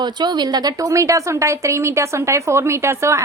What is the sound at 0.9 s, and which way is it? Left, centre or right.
A woman's voice, right.